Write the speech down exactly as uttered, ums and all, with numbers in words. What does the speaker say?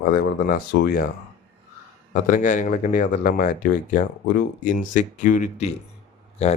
അതേപോലെ തന്നെ അസൂയ, അത്തരം കാര്യങ്ങളൊക്കെ ഉണ്ടെങ്കിൽ അതെല്ലാം മാറ്റി വയ്ക്കുക. ഒരു ഇൻസെക്യൂരിറ്റി.